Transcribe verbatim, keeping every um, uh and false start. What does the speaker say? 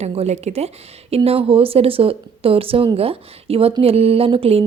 ರಂಗೋಲಿ ಹಾಕಿದ್ದೆ. ಇನ್ನು ಹೋದ ಸರಿ ಸೊ ತೋರ್ಸೋಂಗೆ ಇವತ್ತು ಎಲ್ಲನೂ ಕ್ಲೀನ್.